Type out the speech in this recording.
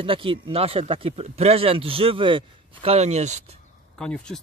Taki nasz taki prezent żywy w Kanion jest. Kaniów.